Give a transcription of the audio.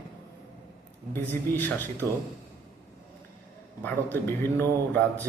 BJP শাসিত ভারতে বিভিন্ন রাজ্যে।